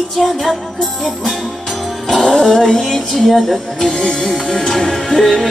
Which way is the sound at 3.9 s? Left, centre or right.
Left.